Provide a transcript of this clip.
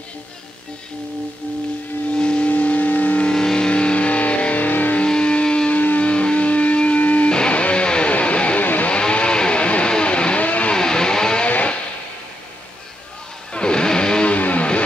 (no speech)